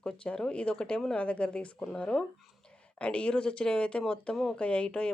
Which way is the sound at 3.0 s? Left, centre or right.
Left.